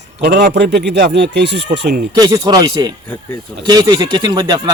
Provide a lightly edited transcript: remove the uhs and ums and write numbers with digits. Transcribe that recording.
ঘটনার পরিপ্রেক্ষিতে আপনি কেস করছেন নি? কেস করা হয়েছে, কেস হয়েছে। কেসের মধ্যে আপনার।